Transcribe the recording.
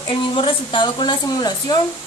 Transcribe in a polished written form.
El mismo resultado con la simulación.